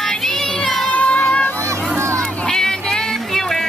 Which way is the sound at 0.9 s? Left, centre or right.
Centre.